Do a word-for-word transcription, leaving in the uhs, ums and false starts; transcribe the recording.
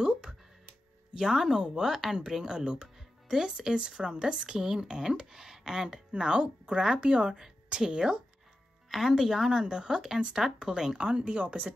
Loop, yarn over and bring a loop. This is from the skein end, and now grab your tail and the yarn on the hook and start pulling on the opposite.